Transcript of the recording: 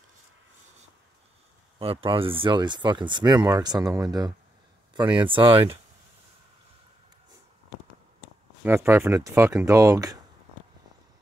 My problem is all these fucking smear marks on the window. From the inside. And that's probably from the fucking dog.